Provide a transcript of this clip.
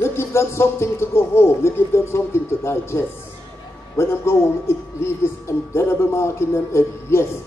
You give them something to go home. You give them something to digest. When them go home, it leaves this indelible mark in them head. Yes,